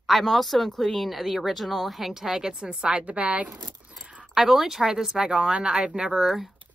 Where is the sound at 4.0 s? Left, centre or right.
Right.